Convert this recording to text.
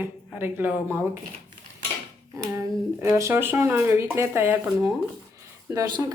அரை கிலோ மாவுக்கு. வருஷம் வருஷம் நாங்கள் வீட்டிலே தயார் பண்ணுவோம். இந்த வருஷம்.